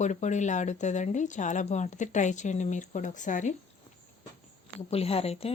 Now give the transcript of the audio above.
పొడి పొడిలాడుతుందండి, చాలా బాగుంటుంది. ట్రై చేయండి మీరు కూడా ఒకసారి. పులిహోర అయితే.